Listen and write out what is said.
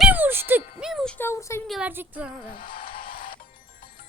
Bir vuruş daha vursaydım geberecekti lan adam.